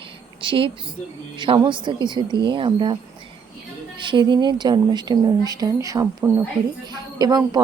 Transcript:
Chips সমস্ত কিছু দিয়ে আমরা সেদিনের জন্মাষ্টমী অনুষ্ঠান সম্পূর্ণ করি এবং।